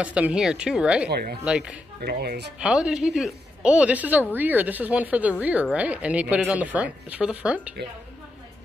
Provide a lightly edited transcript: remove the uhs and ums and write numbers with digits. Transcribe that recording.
Custom here too, right? Oh yeah. Like, it all is. How did he do? Oh, this is a rear. This is one for the rear, right? And he put it on the front. It's for the front? Yeah.